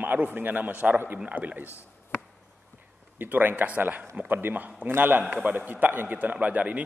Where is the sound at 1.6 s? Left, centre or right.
Left.